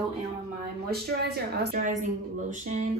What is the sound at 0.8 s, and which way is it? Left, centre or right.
A woman's voice, right.